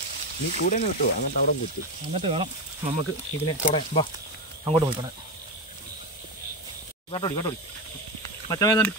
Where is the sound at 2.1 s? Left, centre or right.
Centre.